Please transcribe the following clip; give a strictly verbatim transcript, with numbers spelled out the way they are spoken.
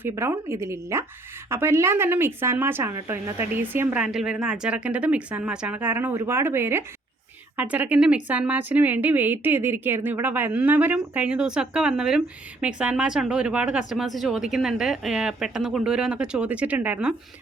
Brown ഇതിലില്ല. അപ്പോൾ എല്ലാം തന്നെ mix and match ആണ് കേട്ടോ. ഇന്നത്തെ D C M ബ്രാൻഡിൽ വരുന്ന അജറക്കിന്റെത് mix and match ആണ്. കാരണം ഒരുപാട് പേര് അജറക്കിന്റെ മിക്സ് ആൻഡ് മാച്ചിന് വേണ്ടി വെയിറ്റ് ചെയ്തിരിക്കുകയായിരുന്നു. ഇവിടെ വന്നവരും കഴിഞ്ഞ ദിവസമൊക്കെ വന്നവരും mix and match ഉണ്ടോ, ഒരുപാട് കസ്റ്റമേഴ്സ് ചോദിക്കുന്നുണ്ട്, പെട്ടെന്ന് കൊണ്ടുവരുമോ എന്നൊക്കെ ചോദിച്ചിട്ടുണ്ടായിരുന്നു.